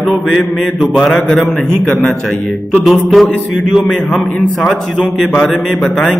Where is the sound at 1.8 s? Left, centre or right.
Centre.